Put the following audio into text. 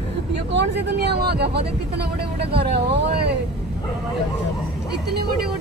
ये कौन सी दुनिया में आ गया? पता कितने बड़े बड़े घर है। ओए, इतनी बड़ी।